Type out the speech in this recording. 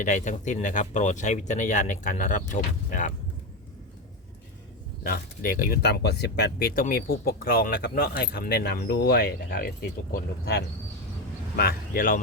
ดๆทั้งสิ้นนะครับ โปรดใช้วิจารณญาณในการรับชมนะครับ นะเด็กอายุต่ำกว่า 18 ปีต้องมีผู้ปกครองนะครับเนาะให้คำแนะนำด้วยนะครับ FC ทุกคนทุกท่าน มาเดี๋ยวเรา